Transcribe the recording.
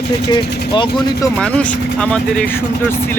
থেকে অগণিত মানুষ আমাদের এই সুন্দর সিলেট।